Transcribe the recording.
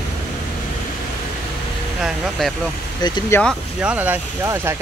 Đây, rất đẹp luôn. Đây chính gió, gió là đây, gió là xài.